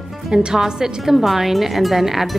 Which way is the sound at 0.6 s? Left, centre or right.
Centre.